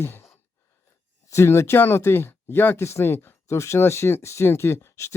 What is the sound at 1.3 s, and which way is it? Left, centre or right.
Speech, left.